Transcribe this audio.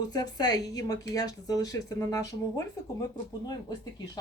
Це все, її макіяж залишився на нашому гольфику. Ми пропонуємо ось такі.